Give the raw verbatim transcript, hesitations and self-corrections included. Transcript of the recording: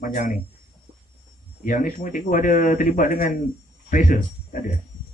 Panjang ni. Yang ni semua cikgu ada terlibat dengan tracer? Tak ada?